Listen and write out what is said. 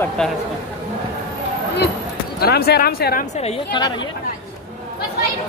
लगता है इसको। आराम से आराम से आराम से रहिए, खड़ा रहिए।